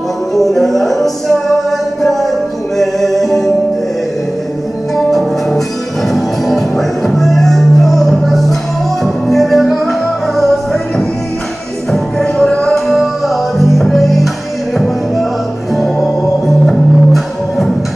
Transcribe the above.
Cuando una danza entra en tu mente, no encuentro razón que me haga más feliz que llorar y reír bailando.